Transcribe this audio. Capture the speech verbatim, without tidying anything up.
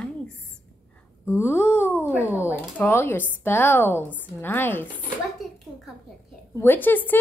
Nice. Ooh, for all your spells. Nice. Witches can come here too. Witches too?